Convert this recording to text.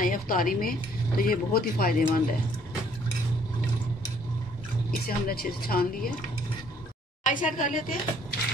अफ्तारी में तो ये बहुत ही फ़ायदेमंद है। इसे हमने अच्छे से छान लिया। राइस ऐड कर लेते हैं।